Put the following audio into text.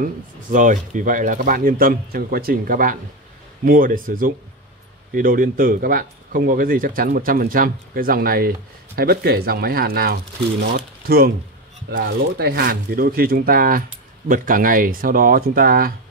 Rời, vì vậy là các bạn yên tâm trong quá trình các bạn mua để sử dụng. Vì đồ điện tử các bạn không có cái gì chắc chắn 100%. Cái dòng này hay bất kể dòng máy hàn nào thì nó thường là lỗi tay hàn, vì đôi khi chúng ta bật cả ngày, sau đó chúng ta